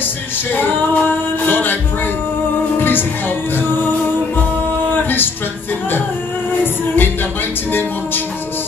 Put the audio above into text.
Shame. Lord, I pray, please help them. Please strengthen them. In the mighty name of Jesus.